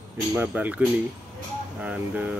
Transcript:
In my balcony, and